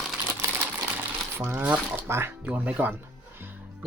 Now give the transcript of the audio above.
ฟ้าบออกมาโยนไปก่อน